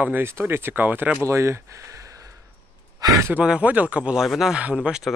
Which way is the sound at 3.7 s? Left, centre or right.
Right.